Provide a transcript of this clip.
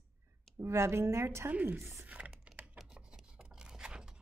rubbing their tummies.